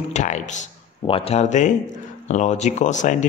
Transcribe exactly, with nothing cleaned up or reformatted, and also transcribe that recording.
Types. What are they? Logico scientific.